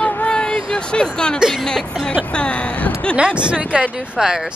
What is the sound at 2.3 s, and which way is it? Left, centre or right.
Speech, left.